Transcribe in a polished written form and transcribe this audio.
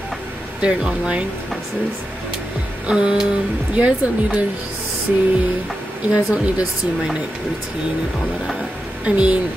During online classes. You guys don't need to see my night routine and all of that. I mean,